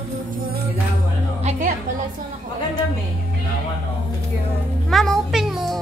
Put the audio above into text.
Ay, kaya pala. So, Maganda, may. Mama, open mo.